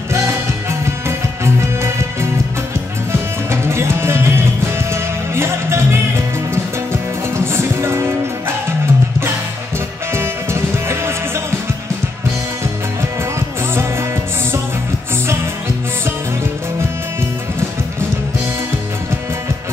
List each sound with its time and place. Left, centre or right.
0.7 s music: right
10.1 s music: right